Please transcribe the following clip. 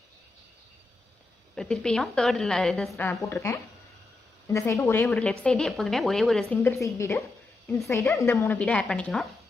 இப்போ திருப்பியும் தேர்டில் இது போட்டிருக்கேன். இந்த சைடு ஒரே ஒரு லெஃப்ட் சைடு எப்போதுமே ஒரே ஒரு single seat bead, இந்த சைடு இந்த 3 பீடு ஆட் பண்ணிக்கணும்.